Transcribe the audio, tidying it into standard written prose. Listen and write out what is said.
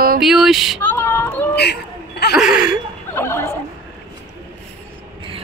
Piyush.